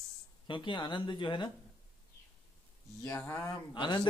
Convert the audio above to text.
क्योंकि आनंद जो है ना, यहाँ आनंद।